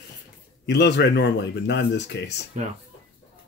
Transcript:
He loves red normally, but not in this case. No.